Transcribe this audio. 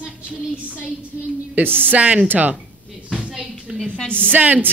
Actually Satan. It's Santa. It's Satan. It's Santa.